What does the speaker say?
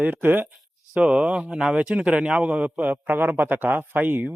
இருக்குது. ஸோ நான் வச்சுன்னுக்கிற ஞாபகம் பிரகாரம் பார்த்தாக்கா 5.